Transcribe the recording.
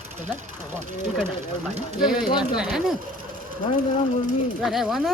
એ પેલા હે ને? પેલા રે.